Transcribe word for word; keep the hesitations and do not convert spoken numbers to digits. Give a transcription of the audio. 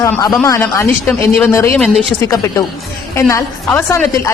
അപമാനം, അനിഷ്ടം എന്നിവ നിറയുമെന്ന് വിശ്വസിക്കപ്പെട്ടു. എന്നാൽ അവസാനത്തിൽ.